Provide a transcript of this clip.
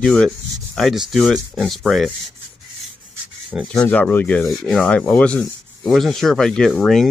Do it. I just do it and spray it, and it turns out really good. You know, I wasn't sure if I'd get rings.